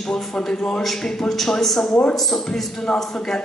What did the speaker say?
For the Grolsch People Choice Award, so please do not forget.